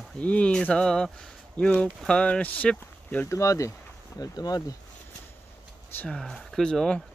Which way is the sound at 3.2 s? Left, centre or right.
Left.